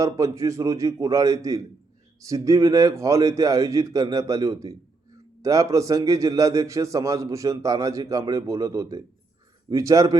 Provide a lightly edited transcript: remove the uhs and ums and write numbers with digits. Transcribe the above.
25 रोजी कुडाळ येथील सिद्धिविनायक हॉल येथे आयोजित करण्यात आली होती. त्याप्रसंगी जिल्हाध्यक्ष समाजभूषण तानाजी कांबळे बोलत होते. विचारपेढी.